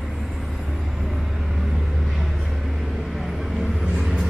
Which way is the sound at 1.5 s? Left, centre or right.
Centre.